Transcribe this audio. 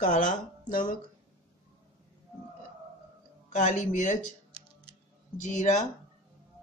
काला नमक, काली मिर्च, जीरा।